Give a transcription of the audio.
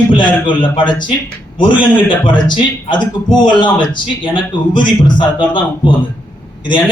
பிள்ளையார் கோயில்ல படைச்சு, முருகன் கிட்ட படைச்சு, அதுக்கு பூவெல்லாம் வச்சு எனக்கு உபதி பிரசாதத்தோட தான் உப்பு வந்தது. இது என்ன?